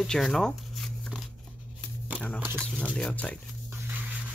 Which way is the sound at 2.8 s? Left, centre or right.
Centre.